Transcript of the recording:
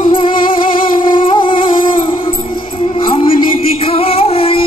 हमने दिखाई।